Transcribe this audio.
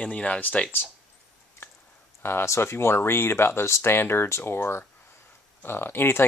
in the United States. So if you want to read about those standards or anything